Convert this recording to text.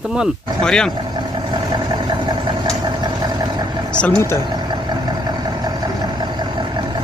Teman. Marian. Salmută.